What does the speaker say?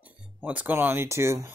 What's going on, YouTube?